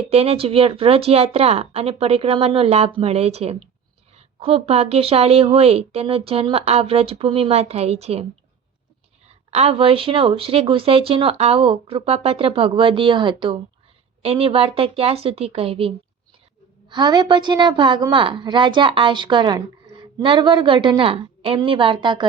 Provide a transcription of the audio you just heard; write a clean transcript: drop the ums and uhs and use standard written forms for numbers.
તેને જ વ્રજયાત્રા અને પરિક્રમાનો લાભ મળે છે. ખૂબ ભાગ્યશાળી હોય તેનો જન્મ આ વ્રજભૂમિમાં થાય છે. આ વૈષ્ણવ શ્રી ગુસાઈજીનો આવો કૃપાપાત્ર ભગવદીય હતો. એની વાર્તા ક્યાં સુધી કહેવી? હવે પછીના ભાગમાં રાજા આશકરણ નરવરગઢના એમની વાર્તા.